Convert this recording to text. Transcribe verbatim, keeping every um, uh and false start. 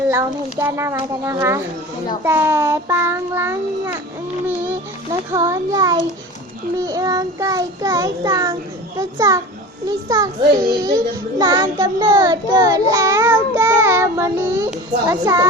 ลองเพลงแก้วหน้าไม้กันนะคะ แต่ปางหลังยังมีนครใหญ่ มีเอืองไกลไกลต่างประจักษ์นิศักดิ์ศรีนานกำเนิดเกิดแล้วแก้วมณีประชา